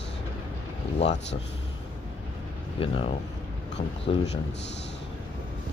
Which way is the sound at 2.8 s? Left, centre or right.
Left.